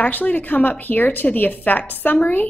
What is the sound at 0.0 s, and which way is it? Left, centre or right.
A woman's voice, left.